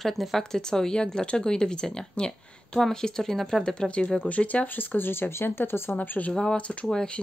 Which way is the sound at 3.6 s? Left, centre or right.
Centre.